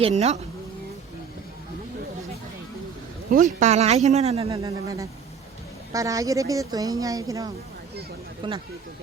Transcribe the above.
ย็นเนาะ อุ้ยปลาหลายเห็นไหมนั่นนั่นนั่นนั่นนั่นปลาหลายอยู่ได้ไม่แต่ตัวใหญ่ๆพี่น้อง คุณน่ะ